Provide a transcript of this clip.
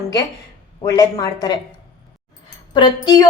ನಮಗೆ ಒಳ್ಳೇದು ಮಾಡ್ತಾರೆ. ಪ್ರತಿಯೊಬ್ಬ.